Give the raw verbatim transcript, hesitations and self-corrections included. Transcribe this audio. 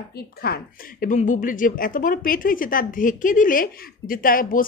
শাকিব খান। এবং বুবলির যে এত বড় পেট হয়েছে তা ঢেকে দিলে যে তা।